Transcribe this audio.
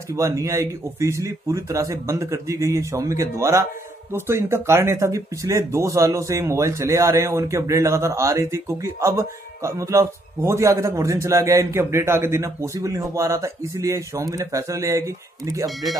के बाद नहीं आएगी, ऑफिशियली पूरी तरह से बंद कर दी गई है Xiaomi के द्वारा। दोस्तों इनका कारण यह था कि पिछले 2 सालों से मोबाइल चले आ रहे हैं, उनके अपडेट लगातार आ रही थी, क्योंकि अब मतलब बहुत ही आगे तक वर्जन चला गया, इनके अपडेट आगे देना पॉसिबल नहीं हो पा रहा था, इसलिए Xiaomi ने फैसला लिया है कि इनकी अपडेट।